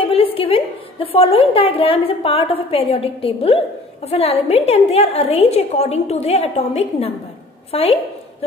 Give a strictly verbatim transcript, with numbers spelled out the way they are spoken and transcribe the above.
Table is given. The following diagram is a part of a periodic table of an element and they are arranged according to their atomic number. Fine.